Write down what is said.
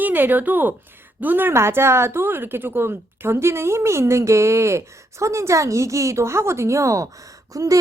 내려도 눈을 맞아도 이렇게 조금 견디는 힘이 있는 게 선인장이기도 하거든요. 근데